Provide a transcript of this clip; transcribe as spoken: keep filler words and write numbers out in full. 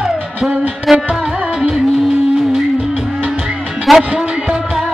বলতে পারিনি। বসন্তকাল।